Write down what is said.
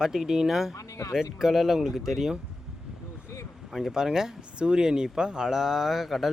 பார்த்துக்கிட்டிங்கன்னா ரெட் கலரில் உங்களுக்கு தெரியும். அங்கே பாருங்கள், சூரியன் இப்போ அழகாக கடல்.